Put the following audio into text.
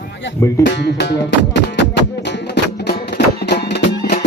मिल्टी.